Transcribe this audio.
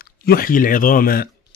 يحيي العظام.